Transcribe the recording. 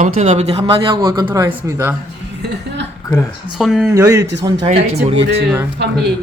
아무튼 아버지 한마디 하고 끊도록 하겠습니다. 그래. 손녀일지 손자일지 모르겠지만. 밤비.